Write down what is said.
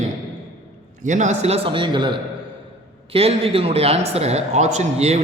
ஏன்னா சில சமயங்களில் கேள்விகளுடைய ஆன்சரை ஆப்ஷன் ஏ.